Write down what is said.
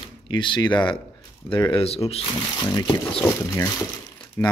You see that there is, oops, let me keep this open here.